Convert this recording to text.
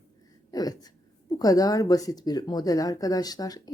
Evet, bu kadar basit bir model arkadaşlar.